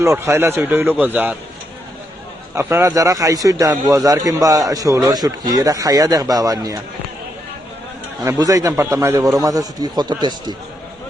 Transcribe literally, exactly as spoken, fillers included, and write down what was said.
লটখাইল আছে, ওইটা হইলো গজার। আপনারা যারা খাইছেন না গজার কিংবা শৌলর শুটকি, এটা খাইয়া দেখবা আবার নিয়া, মানে বুঝাইতাম পারতাম না যে বড় মাছের শুটকি কত টেস্টি।